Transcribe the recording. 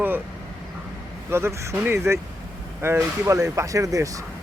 যতটুকু শুনি যে কি বলে পাশের দেশ।